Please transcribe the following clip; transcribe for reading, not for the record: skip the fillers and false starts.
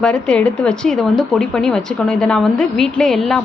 வறுத்து எடுத்து வச்சு இதை வந்து பொடி பண்ணி வச்சுக்கணும். இதை நான் வந்து வீட்டில் எல்லா